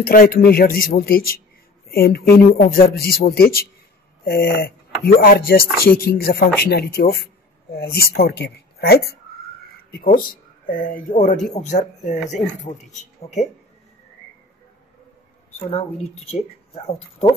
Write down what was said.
Try to measure this voltage, and when you observe this voltage, you are just checking the functionality of this power cable, right? Because you already observe the input voltage. Okay, so now we need to check the output of.